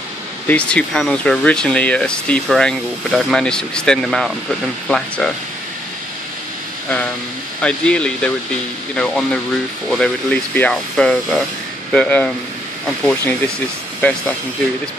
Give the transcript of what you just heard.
These two panels were originally at a steeper angle, but I've managed to extend them out and put them flatter. Ideally they would be, you know, on the roof, or they would at least be out further, but unfortunately this is the best I can do. This